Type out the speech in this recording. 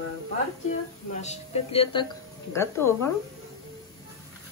Партия наших котлеток готова.